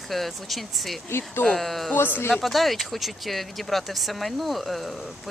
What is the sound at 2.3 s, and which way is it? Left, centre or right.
Speech, centre.